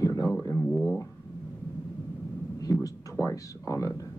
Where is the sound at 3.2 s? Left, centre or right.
Left.